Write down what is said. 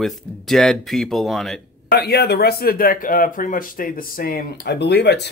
With dead people on it. Yeah, the rest of the deck pretty much stayed the same. I believe I